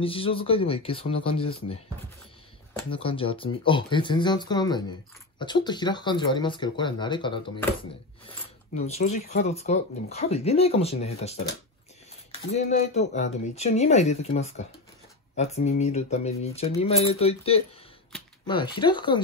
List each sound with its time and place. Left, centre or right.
0.0 s speech: centre
2.9 s speech: centre
8.7 s speech: left